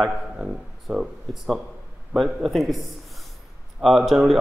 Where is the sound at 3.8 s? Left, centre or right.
Centre.